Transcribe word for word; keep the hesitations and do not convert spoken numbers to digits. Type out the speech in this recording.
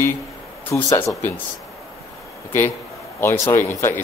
Two sets of pins. Okay, or sorry, in fact, it's